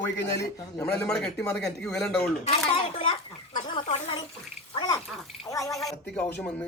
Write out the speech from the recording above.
പോയി കഴിഞ്ഞാൽ നമ്മളെല്ലാം കൂടെ കെട്ടി മാറി കിണറ്റിക്ക് വില ഉണ്ടാവുള്ളൂ. കത്തിക്ക് ആവശ്യം വന്ന്.